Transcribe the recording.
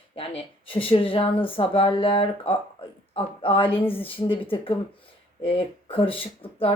Yani şaşıracağınız haberler, aileniz içinde bir takım karışıklıklar.